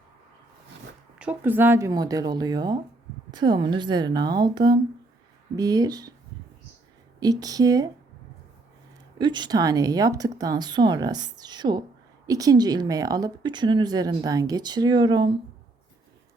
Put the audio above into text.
Çok güzel bir model oluyor. Tığımın üzerine aldım. 1, 2, 3 tane yaptıktan sonra şu ikinci ilmeği alıp üçünün üzerinden geçiriyorum.